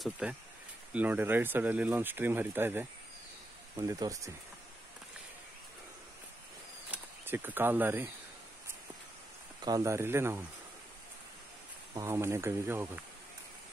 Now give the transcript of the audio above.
ಅನ್ಸುತ್ತೆ. ಇಲ್ಲಿ ನೋಡಿ, ರೈಟ್ ಸೈಡಲ್ಲಿ ಇಲ್ಲೊಂದು ಸ್ಟ್ರೀಮ್ ಹರಿತಾ ಇದೆ, ಮುಂದೆ ತೋರಿಸ್ತೀನಿ. ಚಿಕ್ಕ ಕಾಲ್ದಾರಿಲಿ ನಾವು ಮಹಾಮನೆ ಗವಿಗೆ ಹೋಗೋದು.